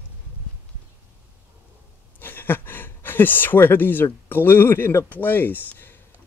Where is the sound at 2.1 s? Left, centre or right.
Left.